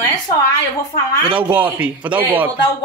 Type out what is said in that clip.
Não é só, ah, eu vou falar. Vou dar o golpe, vou dar o golpe. Vou dar o